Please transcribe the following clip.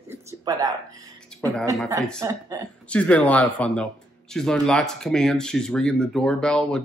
Get your butt out. Get your butt out of my face. She's been a lot of fun, though. She's learned lots of commands. She's ringing the doorbell when